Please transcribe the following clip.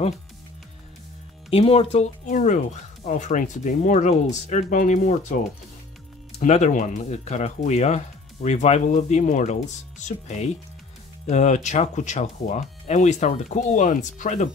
Immortal Uru, offering to the Immortals, Earthbound Immortal. Another one, Karahuia, Revival of the Immortals, Supay, Chaku Chalhua, and we start with the cool ones,